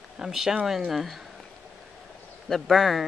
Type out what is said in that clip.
I'm showing the burn.